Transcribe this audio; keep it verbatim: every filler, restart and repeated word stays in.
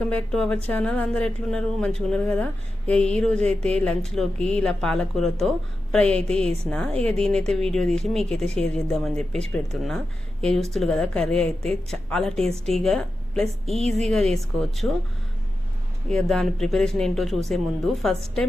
Welcome back to our channel. అందరు ఎట్లున్నారు? మంచిగా ఉన్నారు కదా? ఇక ఈ రోజు అయితే లంచ్లోకి ఇలా పాలకూరతో ఫ్రై అయితే చేసిన. ఇక దీన్ని అయితే వీడియో తీసి మీకైతే షేర్ చేద్దామని చెప్పేసి పెడుతున్నా. ఇక చూస్తున్నారు కదా, కర్రీ అయితే చాలా టేస్టీగా ప్లస్ ఈజీగా చేసుకోవచ్చు. ఇక దాని ప్రిపరేషన్ ఏంటో చూసే ముందు ఫస్ట్ టైం.